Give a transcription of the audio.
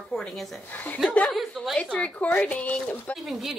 Recording, is it? No, it is. The light's It's on. Recording, but Sleeping Beauty.